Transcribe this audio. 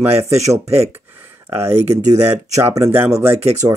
My official pick. He can do that, chopping him down with leg kicks or